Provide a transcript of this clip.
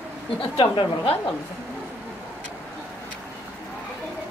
टमाटर भर्खर।